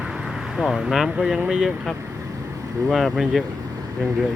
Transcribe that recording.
ก็น้ำก็ยังไม่เยอะครับ ถือว่าไม่เยอะยังเหลือ